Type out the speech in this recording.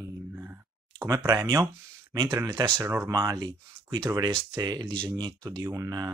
come premio, mentre nelle tessere normali qui trovereste il disegnetto di un